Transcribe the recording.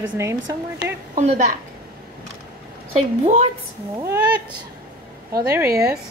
His name somewhere, Jack? On the back. Say what? What? Oh, there he is.